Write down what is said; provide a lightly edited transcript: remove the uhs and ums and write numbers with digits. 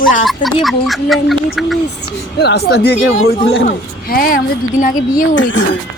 রাস্তা দিয়ে বউ তুলে নিয়ে চলে এসেছে। রাস্তা দিয়ে কেউ বই তুলে আনে? হ্যাঁ, আমাদের দুদিন আগে বিয়ে হয়েছে।